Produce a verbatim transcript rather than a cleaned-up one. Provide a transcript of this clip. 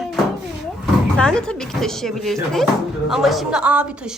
Sen de tabii ki taşıyabilirsin. Ama şimdi abi taşı.